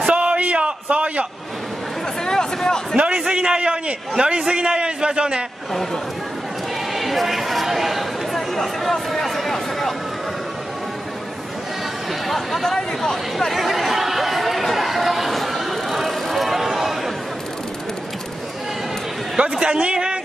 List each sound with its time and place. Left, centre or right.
0.1 s a sound: right
2.2 s speech: centre
3.2 s a man's voice: centre
7.0 s speech: centre
12.3 s chatter: centre
19.6 s a man's voice: right